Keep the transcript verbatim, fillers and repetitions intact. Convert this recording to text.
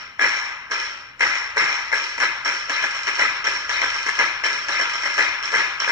(no speech)